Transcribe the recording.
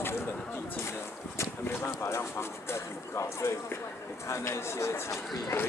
原本的地基呢，它没办法让房子盖这么高，所以你看那些墙壁有。